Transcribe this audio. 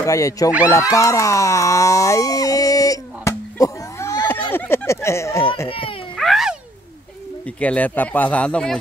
Calle Chongo la para. ¿Y qué le está pasando, muchacho?